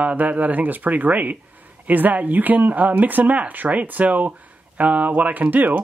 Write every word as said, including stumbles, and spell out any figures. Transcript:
Uh, that, that I think is pretty great is that you can uh, mix and match, right? So uh, what I can do